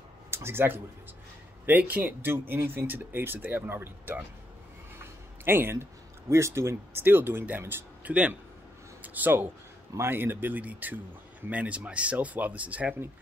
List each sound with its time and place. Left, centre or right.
0.3 s speech: right